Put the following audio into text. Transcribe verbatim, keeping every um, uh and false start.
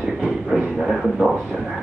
行きろくじななふんの発車です。